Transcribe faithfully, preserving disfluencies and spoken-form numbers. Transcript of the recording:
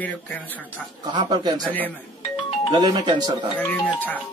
Cancer था। कहाँ पर कैंसर था? गले में। गले में कैंसर था। गले में था।